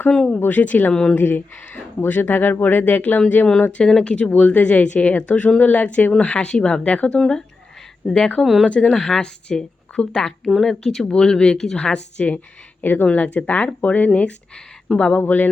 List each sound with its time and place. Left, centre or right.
0.1 s speech: centre
0.3 s speech: left
0.9 s speech: centre
1.2 s speech: left
3.2 s speech: left
6.1 s speech: left
6.9 s speech: left
7.2 s speech: centre
8.6 s speech: left; by 11.0 s centre
11.0 s speech: centre
12.8 s speech: left
14.9 s speech: centre
15.3 s speech: left